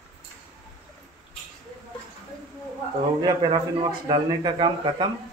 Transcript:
तो हो गया पैराफिन वैक्स डालने का काम खत्म।